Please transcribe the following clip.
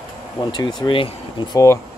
1, 2, 3, and 4.